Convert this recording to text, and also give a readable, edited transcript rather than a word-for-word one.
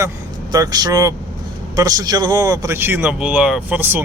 Так що першочергова причина була форсунки.